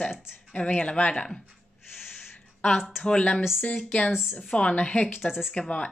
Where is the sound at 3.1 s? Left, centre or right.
Left.